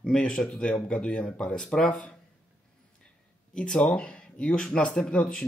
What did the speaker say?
My jeszcze tutaj obgadujemy parę spraw. I co? I już w następnym odcinku.